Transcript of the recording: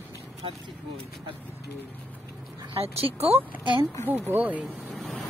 Hachiko. Hachiko. Hachiko and Bugoy.